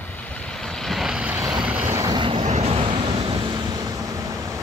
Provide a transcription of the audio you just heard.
(no speech)